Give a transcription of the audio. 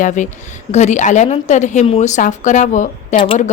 यावे. घरी आल्यानंतर हे मूळ साफ करावं, त्यावर.